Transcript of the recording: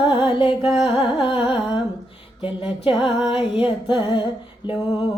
ജലജായത.